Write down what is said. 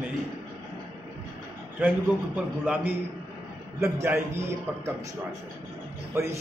मेरी श्रमिकों के ऊपर गुलामी लग जाएगी, ये पक्का विश्वास है। और।